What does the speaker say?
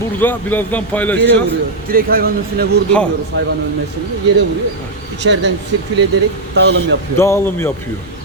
Burada birazdan paylaşacağız. Yere vuruyor. Direkt hayvanın üstüne vurdurmuyoruz hayvan ölmesin diye. Yere vuruyor. İçeriden sirküle ederek dağılım yapıyor. Dağılım yapıyor.